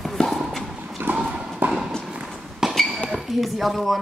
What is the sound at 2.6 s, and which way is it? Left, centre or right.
Basketball bounce, centre.